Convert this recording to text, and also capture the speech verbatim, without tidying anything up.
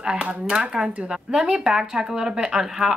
I have not gone through them. Let me backtrack a little bit on how